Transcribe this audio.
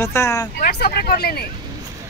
ହ୍ୱାଟ୍ସଆପରେ କରଲେନି।